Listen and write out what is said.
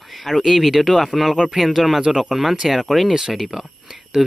আৰু এই ভিডিঅ'টো আপোনালোকৰ ফ্ৰেণ্ডছৰ মাজত অকণমান শ্বেয়াৰ কৰি নিশ্চয় দিব। তো।